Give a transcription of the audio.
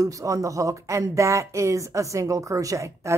Loops on the hook, and that is a single crochet.